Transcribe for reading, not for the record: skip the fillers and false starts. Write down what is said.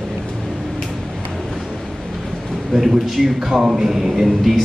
But would you call me indecent?